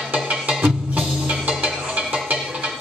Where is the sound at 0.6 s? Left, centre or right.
Right.